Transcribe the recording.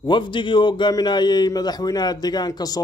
Wafdigii hogaaminayay madaxweynaha deegaanka.